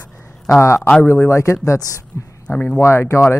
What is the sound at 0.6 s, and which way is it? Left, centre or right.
Speech, left.